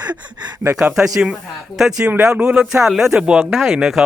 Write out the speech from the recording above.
นะครับ ถ้าชิมแล้วรู้รสชาติแล้วจะบอกได้นะครับ